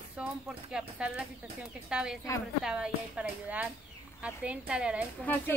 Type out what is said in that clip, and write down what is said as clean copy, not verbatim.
Porque a pesar de la situación que estaba, ella siempre estaba ahí para ayudar, atenta, le agradezco mucho.